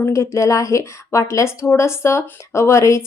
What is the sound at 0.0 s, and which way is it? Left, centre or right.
Speech, left.